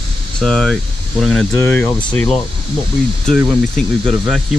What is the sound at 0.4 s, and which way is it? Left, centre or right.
Speech, centre.